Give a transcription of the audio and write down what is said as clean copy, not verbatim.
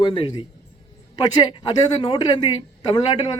എന്നെഴുതി. പക്ഷേ അദ്ദേഹത്തെ നോട്ടിൽ എന്ത് ചെയ്യും? തമിഴ്നാട്ടിൽ വന്ന്.